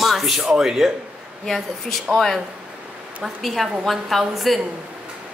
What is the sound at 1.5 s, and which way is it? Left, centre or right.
A man's voice, centre.